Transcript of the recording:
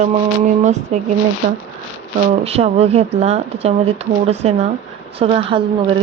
मग मी मस्तपैकी नाही का शाबू घेतला, त्याच्यामध्ये थोडंसं ना सगळं हलवून वगैरे.